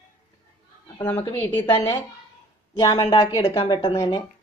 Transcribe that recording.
അപ്പോൾ നമുക്ക് വീട്ടിൽ തന്നെ ജാം ഉണ്ടാക്കി എടുക്കാം പെട്ടെന്ന് തന്നെ.